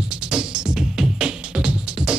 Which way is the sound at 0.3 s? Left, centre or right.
Centre.